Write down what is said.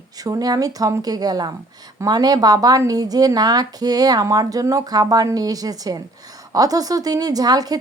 শুনে আমি থমকে গেলাম। মানে বাবা নিজে না খেয়ে আমার জন্য খাবার নিয়ে এসেছেন, অথচ তিনি ঝাল খেতে।